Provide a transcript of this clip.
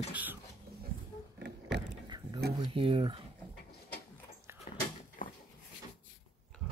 Turned over here.